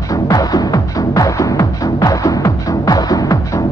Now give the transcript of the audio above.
(no speech)